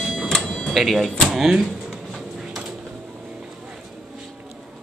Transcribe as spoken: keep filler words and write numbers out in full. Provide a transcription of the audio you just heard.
Per iPhone.